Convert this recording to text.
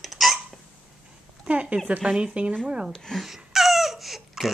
That is the funniest thing in the world.